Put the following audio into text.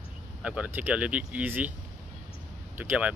I'm gonna take it a little bit easy to get my